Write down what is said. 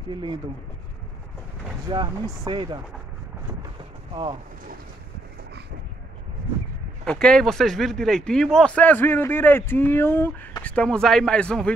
Que lindo. Jardim Ceira. Ó. Ok? Vocês viram direitinho? Vocês viram direitinho? Estamos aí mais um vídeo.